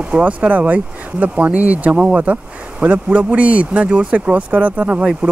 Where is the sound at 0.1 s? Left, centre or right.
Right.